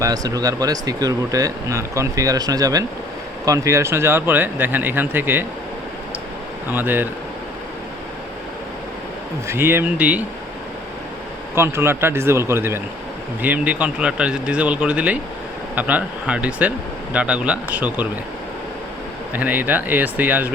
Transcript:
বায়োসে ঢোকার পরে সিকিউর বুটে না, কনফিগারেশনে যাবেন। কনফিগারেশনে যাওয়ার পরে দেখেন এখান থেকে আমাদের ভিএমডি কন্ট্রোলারটা ডিসেবল করে দিবেন। ভিএমডি কন্ট্রোলারটা ডিসেবল করে দিলেই আপনার হার্ড ডিস্কের ডাটাগুলো শো করবে। এখানে এটা এএসসি আসবে।